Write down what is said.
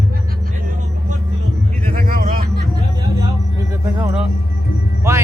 มีแต่ทางเข้าเนาะ มีแต่ทางเข้าเนาะ